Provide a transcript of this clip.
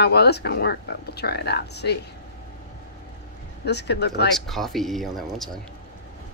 How well this is gonna work, but we'll try it out. See. This could look like coffee-y on that one side.